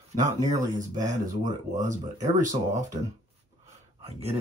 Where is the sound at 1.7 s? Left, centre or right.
Right.